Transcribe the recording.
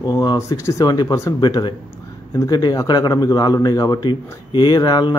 60-70% బెటరే. ఎందుకంటే అక్కడక్కడ మీకు రాళ్ళు ఉన్నాయి కాబట్టి ఏ రాళ్ళని.